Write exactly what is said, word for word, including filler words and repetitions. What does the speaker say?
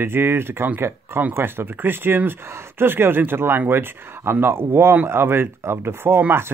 The Jews, the con- conquest of the Christians, just goes into the language, and not one of it of the four matters.